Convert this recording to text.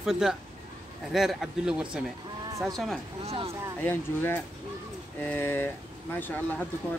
Xaafadda reer Cabdulle Warsame, saas soo maa ayaan joogaa. Maasha Allah, hadda ka hor.